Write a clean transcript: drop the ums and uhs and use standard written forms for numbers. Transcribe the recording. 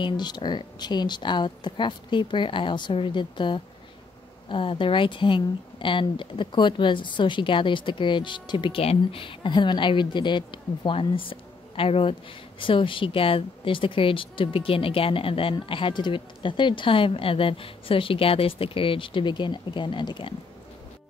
Changed out the craft paper. I also redid the writing, and the quote was, "So she gathers the courage to begin." And then when I redid it once, I wrote, "So she gathers the courage to begin again," and then I had to do it the third time, and then, "So she gathers the courage to begin again and again."